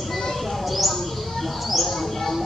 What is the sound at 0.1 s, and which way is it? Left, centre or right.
Mouse, centre.